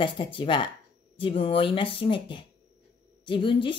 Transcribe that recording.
私たちは自分を戒めて、自分自